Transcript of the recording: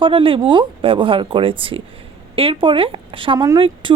করা লেবুও ব্যবহার করেছি। এরপরে সামান্য একটু।